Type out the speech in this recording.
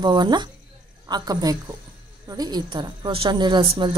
ಹಾಕಬೇಕು. ನೋಡಿ, ಈ ಥರ ಕ್ರೋಶ ನೀಡಲ್ಸ್ ಮೇಲೆ.